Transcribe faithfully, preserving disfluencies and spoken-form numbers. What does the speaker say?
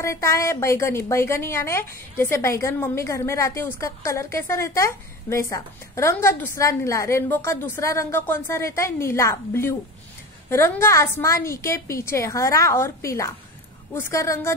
रहता है? बैगनी। बैगनी यानी जैसे बैगन मम्मी घर में रहती है, उसका कलर कैसा रहता है, वैसा। रंग दूसरा नीला। रेनबो का दूसरा रंग कौन सा रहता है? नीला, ब्लू। रंग आसमानी के पीछे हरा और पीला, उसका रंग।